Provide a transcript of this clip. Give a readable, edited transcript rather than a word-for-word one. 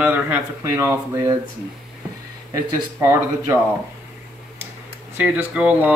Another have to clean off lids, and it's just part of the job. So you just go along.